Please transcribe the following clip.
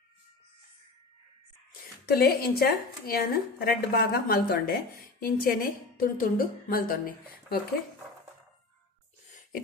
ತುಲೆ ಇಂಚ ಯಾನು ರಡ್ಡ್ ಭಾಗ ಮಲ್ತೊಂಡೆ, ಇಂಚೆನೆ ತುಂಡು ತುಂಡು ಮಲ್ತೊನ್ನೆ. ಓಕೆ.